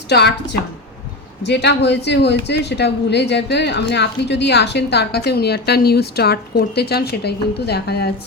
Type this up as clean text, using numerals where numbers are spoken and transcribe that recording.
Start চান, যেটা হয়েছে হয়েছে সেটা ভুলে যাবে। মানে আপনি যদি আসেন তার কাছে, উনি একটা নিউ স্টার্ট করতে চান, সেটাই কিন্তু দেখা যাচ্ছে।